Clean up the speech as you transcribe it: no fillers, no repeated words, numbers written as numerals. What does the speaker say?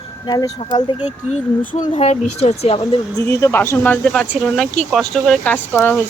নাহলে সকাল থেকে কি মুষলধারায় বৃষ্টি হচ্ছে। আমাদের দিদি তো বাসন মাজতে পারছিল না, কি কষ্ট করে কাজ করা হয়েছে।